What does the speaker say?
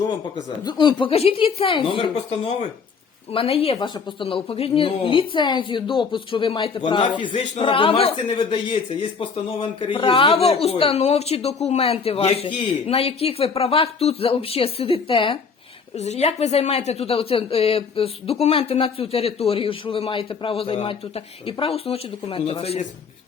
Що вам показати? Ну, покажіть ліцензію. Номер постанови? У мене є ваша постанова. Покажіть мені Ну. ліцензію, допуск, що ви маєте Вона право. фізично на бумажці не видається. Є постанова НКРЄ, згідно Право якої. установчі документи ваші. Які? На яких ви правах тут взагалі сидите? Як ви займаєте тут оце, документи на цю територію, що ви маєте право займати тут, і право установчі документи ваші. Ну, на це є.